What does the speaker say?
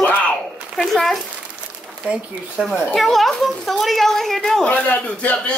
Wow. French fries. Thank you so much. You're welcome. So what are y'all in here doing? What I gotta do? Tap dance?